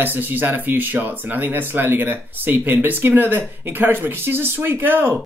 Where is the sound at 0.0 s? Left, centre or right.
Right.